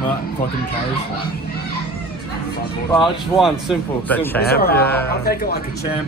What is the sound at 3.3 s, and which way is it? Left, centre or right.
Speech, centre.